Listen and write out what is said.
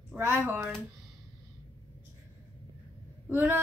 Rhyhorn. Luna.